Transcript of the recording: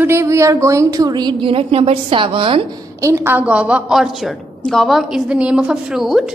Today we are going to read unit number 7 in a guava orchard. Guava is the name of a fruit.